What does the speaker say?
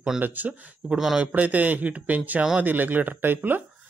ఉండొచ్చు. ఇప్పుడు మనం ఎప్పుడైతే హీట్ పెంచామో అది రెగ్యులేటర్ టైప్లో.